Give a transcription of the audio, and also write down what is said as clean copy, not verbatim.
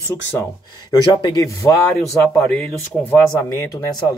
Sucção. Eu já peguei vários aparelhos com vazamento nessa